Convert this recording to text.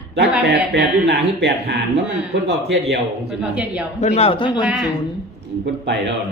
จัก 88 อยู่หน้าคือ 85 มันเพิ่นเว้าเที่ยเดียว เพิ่นเว้าเที่ยเดียว เพิ่นเว้าทั้งเพิ่นศูนย์ เพิ่นไปแล้ว